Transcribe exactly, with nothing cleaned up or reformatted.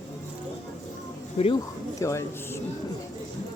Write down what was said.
Фрюх Кьольш.